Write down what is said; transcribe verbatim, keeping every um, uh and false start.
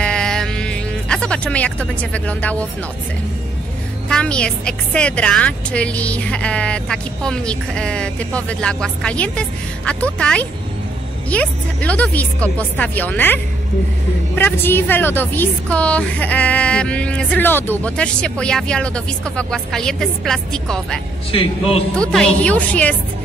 A zobaczymy, jak to będzie wyglądało w nocy. Tam jest Exedra, czyli e, taki pomnik e, typowy dla Aguascalientes, a tutaj jest lodowisko postawione. Prawdziwe lodowisko e, z lodu, bo też się pojawia lodowisko w Aguascalientes plastikowe. Tutaj już jest.